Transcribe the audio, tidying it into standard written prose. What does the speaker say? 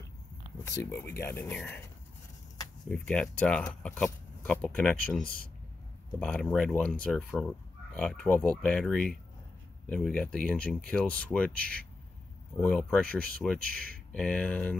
Let's see what we got in here. We've got a couple connections. The bottom red ones are for 12-volt battery. Then we got the engine kill switch, oil pressure switch, and